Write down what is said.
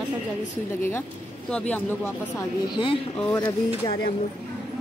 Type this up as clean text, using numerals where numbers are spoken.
तब जाके सुई लगेगा। तो अभी हम लोग वापस आ गए हैं और अभी जा रहे हैं हम लोग।